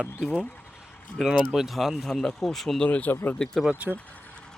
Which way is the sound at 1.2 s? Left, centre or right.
Centre.